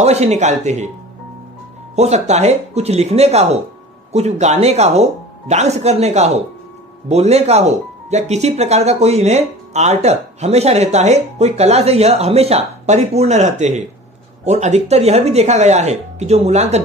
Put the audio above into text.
अवश्य निकालते हैं। हो सकता है कुछ लिखने का हो, कुछ गाने का हो, डांस करने का हो, बोलने का हो, या किसी प्रकार का कोई इन्हें आर्ट हमेशा रहता है, कोई कला से यह हमेशा परिपूर्ण रहते हैं। और अधिकतर यह भी देखा गया है कि जो मूलांक